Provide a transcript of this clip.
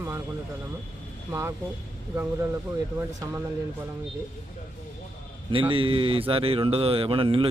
మానుకునేటోళ్ళము. మాకు గంగులకు ఎటువంటి సంబంధం లేని పొలం ఇది. నీళ్ళు ఈసారి రెండో ఏమన్నా నీళ్ళు.